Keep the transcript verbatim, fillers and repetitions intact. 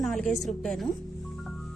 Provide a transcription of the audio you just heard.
నాలుగేసి రుబ్బాను.